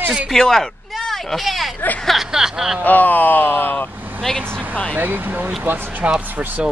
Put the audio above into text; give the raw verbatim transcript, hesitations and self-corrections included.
Just peel out. No, I can't. Oh. Megan's too kind. Megan can only bust chops for so